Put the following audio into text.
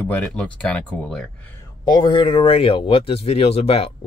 But it looks kind of cool there. Over here to the radio, what this video is about.